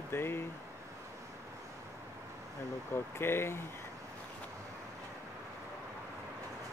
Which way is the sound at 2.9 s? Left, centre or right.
Left.